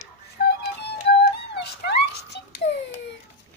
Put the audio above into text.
Söylediğin doğruymuş. Taş çıktı.